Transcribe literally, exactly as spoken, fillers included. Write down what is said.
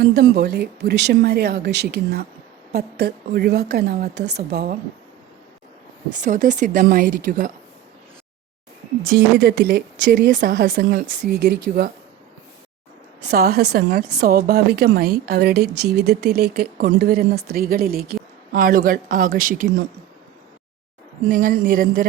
കാന്തം പോലെ പുരുഷന്മാരെ ആകർഷിക്കുന്ന പത്ത് ഒഴിവാക്കാനാവാത്ത സ്വഭാവം. സ്വതസിദ്ധമായിരിക്കുക. ജീവിതത്തിലെ ചെറിയ സാഹസങ്ങൾ സ്വീകരിക്കുക. സാഹസങ്ങൾ സ്വാഭാവികമായി അവരുടെ ജീവിതത്തിലേക്ക് കൊണ്ടുവരുന്ന സ്ത്രീകളിലേക്ക് ആളുകൾ ആകർഷിക്കുന്നു. നിങ്ങൾ നിരന്തരം.